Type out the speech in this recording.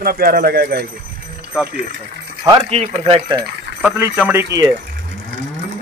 इतना प्यारा लगा है गाय के, काफी अच्छा, हर चीज परफेक्ट है, पतली चमड़ी की है।